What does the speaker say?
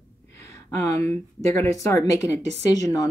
They're going to start making a decision on